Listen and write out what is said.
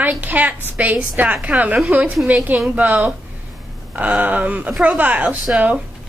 mycatspace.com. I'm going to be making Bo a profile, so